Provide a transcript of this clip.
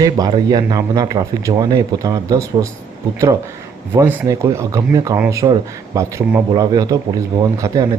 બારૈયા નામના ટ્રાફિક જવાને પોતાના 10 વર્ષ પુત્ર વંશને કોઈ અગમ્ય કારણોસર બાથરૂમમાં બોલાવ્યો હતો પોલીસ ભવન ખાતે અને.